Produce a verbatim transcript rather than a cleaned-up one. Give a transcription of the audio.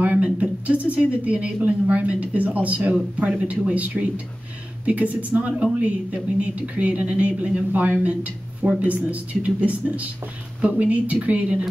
Environment, but just to say that the enabling environment is also part of a two-way street, because it's not only that we need to create an enabling environment for business to do business, but we need to create an